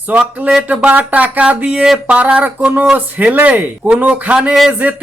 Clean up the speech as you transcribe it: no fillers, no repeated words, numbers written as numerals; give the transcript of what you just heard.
Chocolate বা টাকা দিয়ে পাড়ার কোনো ছেলে কোনোখানে যেতে।